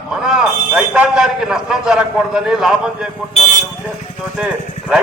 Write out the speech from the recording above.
మన రైతాంగానికి నష్టం జరగకూడదని, లాభం చేకూర్చాలనే ఉద్దేశంతో.